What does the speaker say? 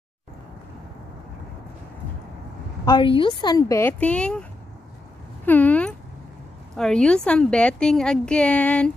Are you sunbathing? Are you sunbathing again?